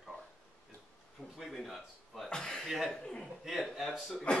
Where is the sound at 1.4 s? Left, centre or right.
Centre.